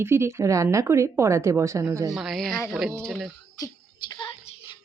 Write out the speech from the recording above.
ফিরে রান্না করে পড়াতে বসানো যায়। মায়ের জন্য।